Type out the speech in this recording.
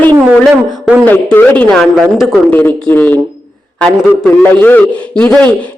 மூலம் உன்னை தேடி நான் வந்து கொண்டிருக்கிறேன். அன்பு பிள்ளையே, இதை